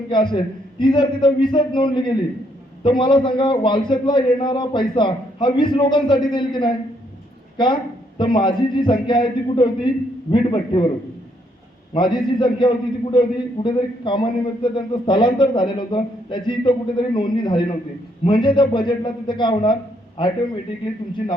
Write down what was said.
संख्या असेल, ती जर तिथं 20च नोंदली गेली तर मला सांगा, वालशेतला येणारा पैसा हा 20 लोकांसाठी देईल की नाही? का तर माझी जी संख्या आहे ती कुठे होती? वीटभट्टीवर होती. माझी जी संख्या होती ती कुठे होती? कुठेतरी कामानिमित्त त्यांचं स्थलांतर झालेलं होतं, त्याची इथं कुठेतरी नोंदणी झाली नव्हती. म्हणजे त्या बजेटला तिथं काय होणार? ऑटोमॅटिकली तुमची नाव.